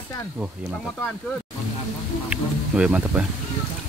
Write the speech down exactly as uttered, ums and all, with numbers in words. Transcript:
Oh iya mantap. Oh iya mantap ya.